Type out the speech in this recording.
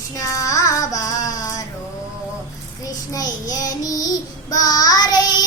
ಕೃಷ್ಣ ಬಾರೋ ಕೃಷ್ಣಯ್ಯ ನೀ ಬಾರಯ್ಯ.